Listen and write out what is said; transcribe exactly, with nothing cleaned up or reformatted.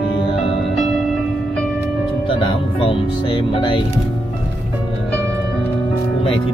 Thì uh, chúng ta đảo một vòng xem ở đây. Uh, khu này thì.